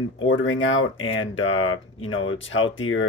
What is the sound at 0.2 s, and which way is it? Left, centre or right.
Speech, left.